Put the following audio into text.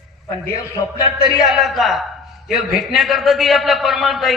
पण देव स्वप्नात तरी आला का? देव भेटण्याकरता तरी आपला परमार्थ.